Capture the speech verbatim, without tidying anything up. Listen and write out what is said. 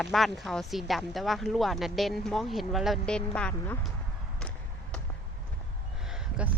บ้านเขาสีดำแต่ว่ารั้วน่ะเด่นมองเห็นว่าเราเด่นบ้านเนาะ ก็